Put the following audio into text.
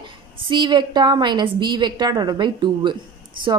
C vector minus B vector divide by 2. So.